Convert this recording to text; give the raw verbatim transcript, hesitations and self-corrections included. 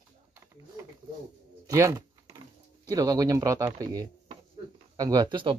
Dian. Iki lho kanggo nyemprot apik iki. Kanggo adus to.